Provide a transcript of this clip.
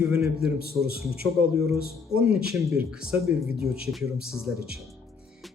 Güvenebilirim sorusunu çok alıyoruz. Onun için kısa bir video çekiyorum sizler için.